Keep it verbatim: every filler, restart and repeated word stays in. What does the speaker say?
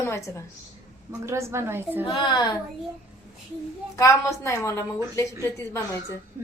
बनवायचं का? मग रोज बनवायचं. हा. कामच नाही मला, मग उठले सुटले तीच बनवायचं.